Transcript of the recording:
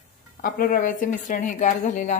आपलं रव्याचं मिश्रण हे गार झालेलं.